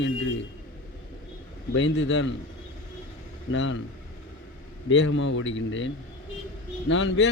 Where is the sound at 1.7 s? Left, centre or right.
Left.